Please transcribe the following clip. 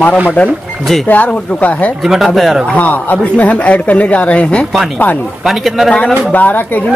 हमारा मटन जी तैयार हो चुका है। जी, मटन तैयार हो गया। हाँ, अब इसमें हम ऐड करने जा रहे हैं पानी। पानी कितना रहेगा? 12 केजी।